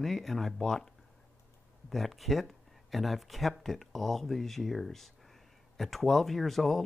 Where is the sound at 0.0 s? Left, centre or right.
Centre.